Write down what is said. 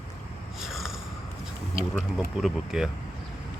물을 한번 뿌려 볼게요.